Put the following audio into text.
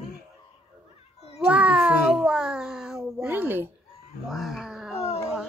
Wow. Really? Wow.